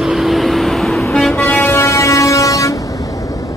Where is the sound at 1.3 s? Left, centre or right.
Left.